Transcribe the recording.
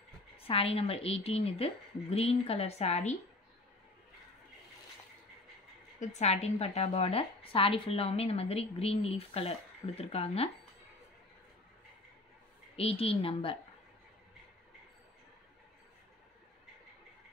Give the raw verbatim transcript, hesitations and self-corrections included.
Saree number eighteen இது green colour saree with satin patta border. Saree ஃபுல்லாகவுமே இந்த மாதிரி green leaf colour கொடுத்துருக்காங்க. Eighteen number.